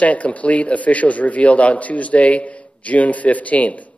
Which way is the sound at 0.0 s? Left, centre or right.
Left.